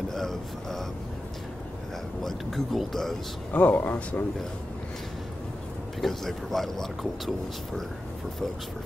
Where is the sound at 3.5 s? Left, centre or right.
Left.